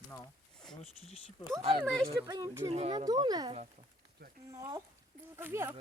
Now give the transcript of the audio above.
No. No już 30%. Tutaj ma jeszcze pajęczyny na dole. No, tylko wielka.